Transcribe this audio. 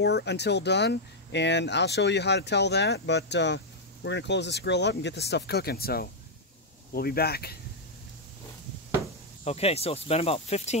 Until done, and I'll show you how to tell that, but we're gonna close this grill up and get this stuff cooking, so we'll be back. Okay, so it's been about 15